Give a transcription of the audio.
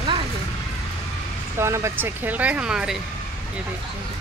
ना, ये दोनों बच्चे खेल रहे हैं हमारे। ये देखिए।